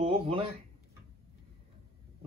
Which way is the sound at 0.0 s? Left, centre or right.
Centre.